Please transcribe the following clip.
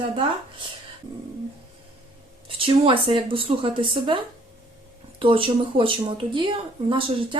Да? Вчимося якби слухати себе, то, що ми хочемо, тоді в наше життя.